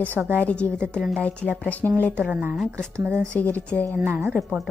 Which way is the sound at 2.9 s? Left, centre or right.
Right.